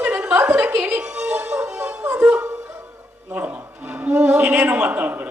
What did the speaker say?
ನನ್ನ ಮಾತನ್ನ ಕೇಳಿ ಅದು. ನೋಡಮ್ಮ, ನೀನೇನು ಮಾತನಾಡಬೇಡ.